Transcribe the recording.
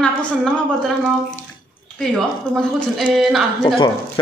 Aku seneng apa terus no? Piye yo? Rumahku jen enak. Kok?